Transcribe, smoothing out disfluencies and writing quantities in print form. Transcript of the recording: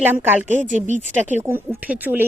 কালকে যে বীজটা কিরকম উঠে চলে।